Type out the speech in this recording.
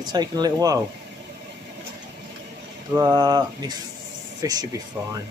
Taking a little while, but my fish should be fine.